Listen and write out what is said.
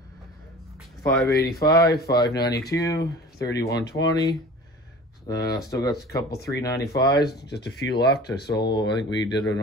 585, 592, 3120. Still got a couple 395s, just a few left. I sold, I think we did an